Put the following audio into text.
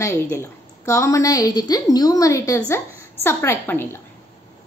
எழுதிடலாம். காமனாக எழுதிட்டு நியூமரேட்டர்ஸை சப்ராக்ட் பண்ணிடலாம்.